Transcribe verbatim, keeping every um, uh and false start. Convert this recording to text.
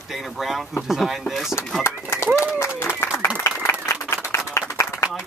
Dana Brown, who designed this and other. Um, our